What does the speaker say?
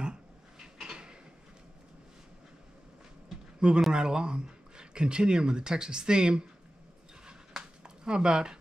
Moving right along, continuing with the Texas theme, how about